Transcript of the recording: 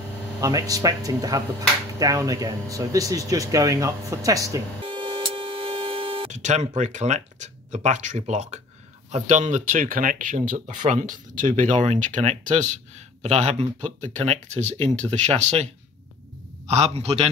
I'm expecting to have the pack down again, so this is just going up for testing. To temporarily connect the battery block, I've done the two connections at the front, the two big orange connectors, but I haven't put the connectors into the chassis. I haven't put